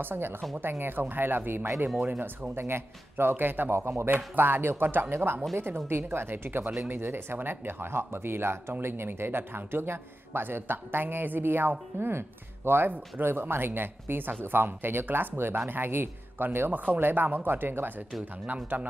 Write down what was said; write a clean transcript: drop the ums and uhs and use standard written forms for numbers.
Xác nhận là không có tai nghe không, hay là vì máy demo nên nó sẽ không tai nghe. Rồi ok, ta bỏ qua một bên. Và điều quan trọng, nếu các bạn muốn biết thêm thông tin, các bạn thể truy cập vào link bên dưới để CellphoneS để hỏi họ, bởi vì là trong link này mình thấy đặt hàng trước nhá, bạn sẽ được tặng tai nghe JBL, gói rơi vỡ màn hình này, pin sạc dự phòng, thẻ nhớ Class 10 32GB. Còn nếu mà không lấy ba món quà trên, các bạn sẽ trừ thẳng 550.